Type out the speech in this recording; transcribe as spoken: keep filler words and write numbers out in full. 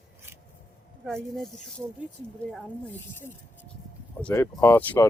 Burası yine düşük olduğu için buraya almayı değil mi? Acayip ağaçlar.